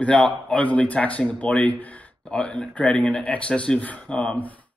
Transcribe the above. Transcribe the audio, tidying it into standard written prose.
Without overly taxing the body and creating an excessive